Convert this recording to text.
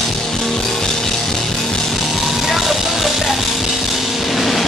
We are the Thundercats.